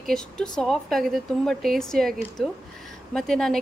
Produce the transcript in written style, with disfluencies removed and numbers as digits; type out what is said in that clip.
ಎಷ್ಟು ಸಾಫ್ಟ್ ಆಗಿದೆ, ತುಂಬ ಟೇಸ್ಟಿಯಾಗಿತ್ತು. ಮತ್ತು ನಾನು.